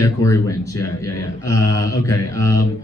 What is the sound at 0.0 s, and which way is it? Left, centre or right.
Mantra, centre.